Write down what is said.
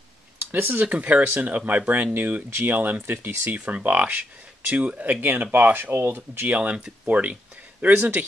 This is a comparison of my brand new GLM 50C from Bosch to, again, a Bosch old GLM 40. There isn't a